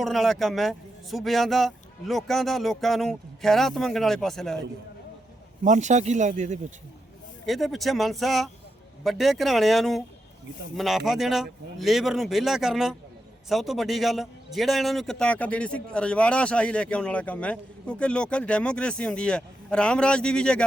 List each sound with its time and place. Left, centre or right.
0.0 s a man's voice: centre
5.6 s speech: right
7.4 s a man's voice: centre